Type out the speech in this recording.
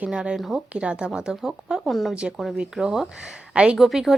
লক্ষ্মীনারায়ণ হোক কি রাধা মাধব হোক বা অন্য যে কোনো বিগ্রহ। আর এই গোপীঘর।